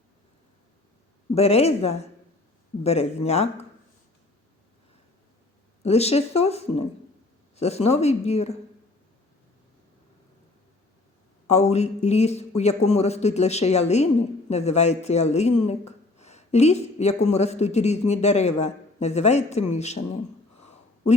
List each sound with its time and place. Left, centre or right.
1.4 s speech: left
5.8 s speech: left
11.4 s speech: left